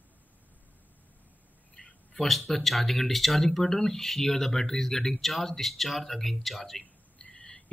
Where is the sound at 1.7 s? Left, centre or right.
Centre.